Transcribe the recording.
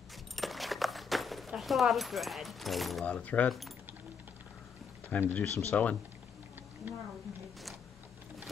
That's a lot of thread. That was a lot of thread. Time to do some sewing. Tomorrow we can take it.